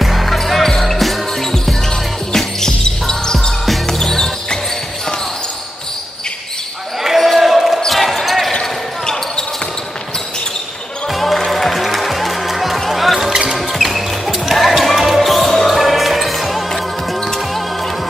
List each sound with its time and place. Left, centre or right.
0.0 s basketball bounce: centre
1.5 s music: centre
7.0 s basketball bounce: centre
11.1 s music: centre
13.3 s basketball bounce: centre
13.6 s music: centre